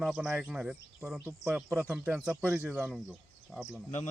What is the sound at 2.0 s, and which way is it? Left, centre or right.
Speech, right.